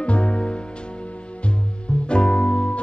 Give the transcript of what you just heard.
(no speech)